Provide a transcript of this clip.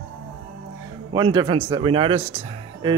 One difference that we noticed is